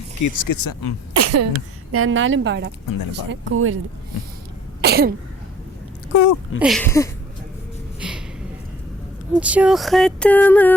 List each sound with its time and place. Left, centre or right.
0.2 s speech: left
1.1 s sneeze: right
1.9 s a woman's voice: right
4.8 s cough: right
6.1 s speech: left
6.6 s a sound: centre
9.3 s a sound: centre